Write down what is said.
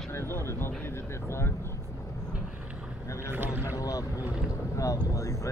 3 horas, mais ou menos até Sagres. Aquela merda lá pelo carro lá.